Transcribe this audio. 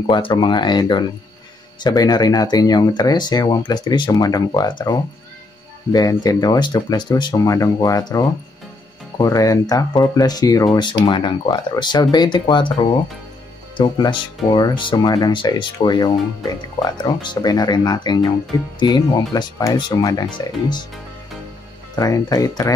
4 mga idol. Sabay na rin natin yung 13, 1 plus 3, sumadang 4. 22, 2 plus 2, sumadang 4. 40, 4 plus 0, sumadang 4. Sa 24, 2 plus 4, sumadang 6 po yung 24. Sabay na rin natin yung 15, 1 plus 5, sumadang 6. 33,